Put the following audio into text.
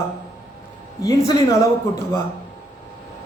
Insulin அளவு கூட்டவா?